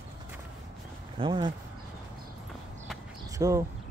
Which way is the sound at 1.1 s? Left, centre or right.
Centre.